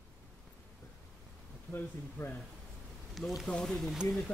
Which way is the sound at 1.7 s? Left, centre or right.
Left.